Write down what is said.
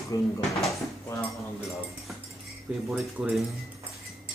Yun guys, kuha ako ng gloves. Favorite ko rin.